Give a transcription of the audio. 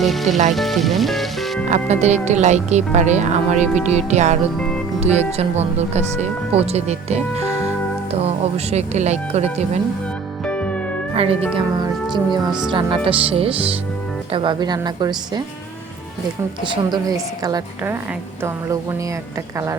একটি লাইক দিবেন। আপনাদের একটি লাইকেই পারে আমার এই ভিডিওটি আরও দুই একজন বন্ধুর কাছে পৌঁছে দিতে, তো অবশ্যই একটি লাইক করে দেবেন। আর এদিকে আমার চিংড়ি মাছ রান্নাটা শেষ। এটা ভাবি রান্না করেছে। দেখুন কি সুন্দর হয়েছে কালারটা, একদম লোভনীয় একটা কালার।